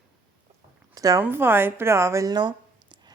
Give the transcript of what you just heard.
Трамвай, правильно.